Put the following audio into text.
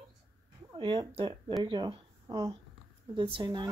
Yep, there you go. Oh, it did say 9.